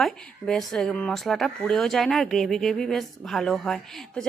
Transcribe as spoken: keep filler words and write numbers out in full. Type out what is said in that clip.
বেশ মশলাটা পুড়েও যায় না, আর গ্রেভি গ্রেভি বেশ ভালো হয়। তো।